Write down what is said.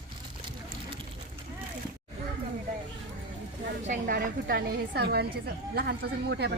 शेंगदाणे, फुटाणे हे सर्वांचेच लहानपासून मोठ्या.